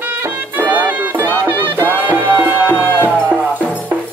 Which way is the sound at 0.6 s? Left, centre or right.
Right.